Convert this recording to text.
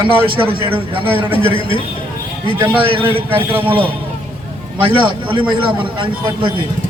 జెండా ఆవిష్కరణ చేయడం, జెండా ఎగరడం జరిగింది. ఈ జెండా ఎగరేయడం కార్యక్రమంలో తొలి మహిళ మన కాంగ్రెస్ పార్టీలోకి.